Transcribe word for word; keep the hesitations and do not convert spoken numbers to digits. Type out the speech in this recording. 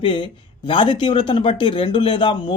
వ్యాధి తీవ్రతను బట్టి రెండు లేదా మూడు.